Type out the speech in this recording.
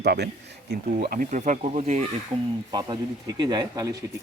পাবেন, কিন্তু আমি প্রেফার করব যে এরকম পাতা যদি থেকে যায় তাহলে সেটি।